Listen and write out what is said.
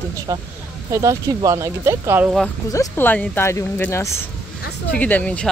Ինչ է, հետաքրքիր բան է, գիտեք, կարող է, կուզես պլանետարիում գնաս։ Չգիտեմ ինչ է։